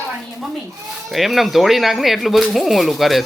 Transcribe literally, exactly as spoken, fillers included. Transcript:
Mummy. એમને એમ તોડી નાખ ને, એટલું બધું શું ઓલું કરે?